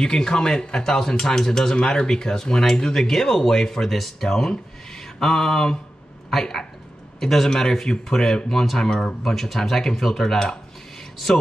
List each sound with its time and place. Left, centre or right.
0.0 s speech: centre